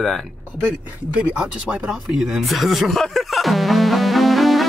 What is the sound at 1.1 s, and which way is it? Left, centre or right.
Speech, right.